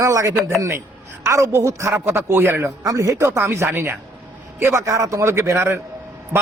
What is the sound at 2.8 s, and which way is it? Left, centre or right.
Speech, right.